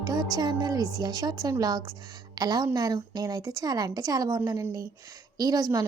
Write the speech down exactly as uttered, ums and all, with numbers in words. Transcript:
To our channel Vijaya Shorts and Vlogs. ఎలా ఉన్నారు? నేనైతే చాలా అంటే చాలా బాగున్నానండి. ఈరోజు మనం